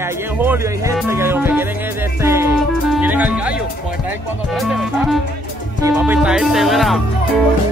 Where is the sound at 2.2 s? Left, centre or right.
Centre.